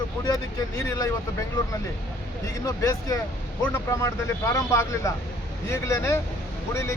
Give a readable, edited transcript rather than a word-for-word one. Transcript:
ಕುಡಿಯೋದಕ್ಕೆ ನೀರಿಲ್ಲ ಇವತ್ತು ಬೆಂಗಳೂರಿನಲ್ಲಿ. ಈಗಿನ್ನೂ ಬೇಸಿಗೆ ಪೂರ್ಣ ಪ್ರಮಾಣದಲ್ಲಿ ಪ್ರಾರಂಭ ಆಗಲಿಲ್ಲ, ಈಗಲೇ ಕುಡಿಲಿಕ್ಕೆ.